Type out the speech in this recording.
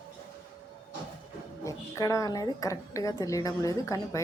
ఎక్కడ అనేది కరెక్ట్గా తెలియడం లేదు, కానీ.